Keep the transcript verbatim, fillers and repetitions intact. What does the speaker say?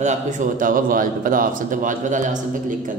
आपको शो होता होगा वॉलपेपर ऑप्शन, तो वॉलपेपर वाले ऑप्शन पर क्लिक कर।